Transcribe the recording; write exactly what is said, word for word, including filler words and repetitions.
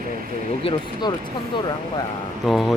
네, 이제 여기로 수도를 천도를 한 거야. 어.